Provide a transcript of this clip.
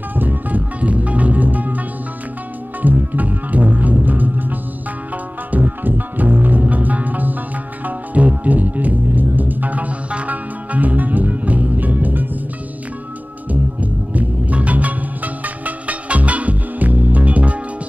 You will be the best. You will be the best.